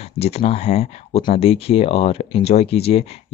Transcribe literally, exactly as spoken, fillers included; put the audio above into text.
जितना है उतना देखिए और इन्जॉय कीजिए।